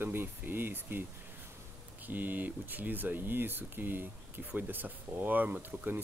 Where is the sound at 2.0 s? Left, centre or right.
Right.